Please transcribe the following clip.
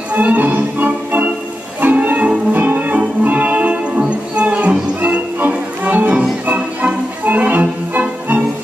(no speech)